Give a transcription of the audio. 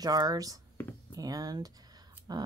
Jars and